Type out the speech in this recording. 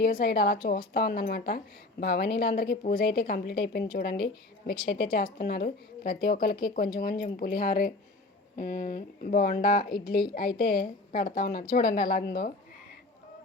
Side అలా చూస్తూ ఉందన్నమాట. భవానీలందరికీ పూజ అయితే కంప్లీట్ అయిపోయింది చూడండి. భిక్ష అయితే చేస్తున్నారు. ప్రతి ఒక్కరికి కొంచెం కొంచెం పులిహార, బోండా, ఇడ్లీ అయితే పెడతా ఉన్నారు. చూడండి ఎలా ఉందో.